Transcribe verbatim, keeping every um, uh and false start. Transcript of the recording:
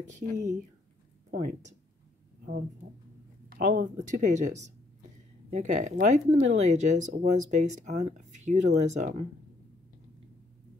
Key point of all of the two pages. Okay, life in the Middle Ages was based on feudalism.